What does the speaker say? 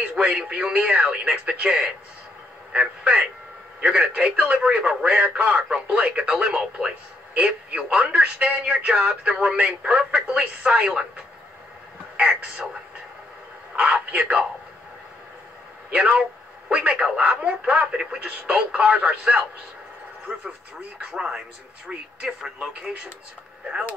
He's waiting for you in the alley next to Chance. And Fang, you're gonna take delivery of a rare car from Blake at the limo place. If you understand your jobs, then remain perfectly silent. Excellent. Off you go. You know, we'd make a lot more profit if we just stole cars ourselves. Proof of 3 crimes in 3 different locations. How